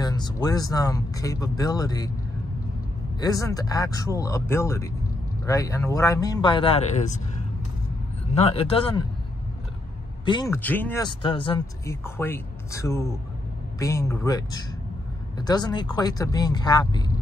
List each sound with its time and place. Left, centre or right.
0.0 s speech: centre
3.2 s speech: centre
8.4 s speech: centre
10.2 s speech: centre